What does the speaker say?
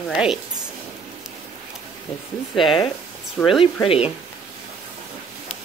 All right, this is it. It's really pretty.